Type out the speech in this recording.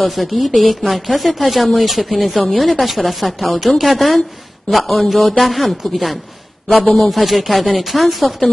آزادی به یک مرکز تجمع شبه نظامیان بشار اسد تهاجم کردند و آن را در هم کوبیدند و با منفجر کردن چند ساختمان.